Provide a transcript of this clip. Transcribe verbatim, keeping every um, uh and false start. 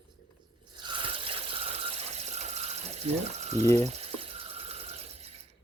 Є? Є.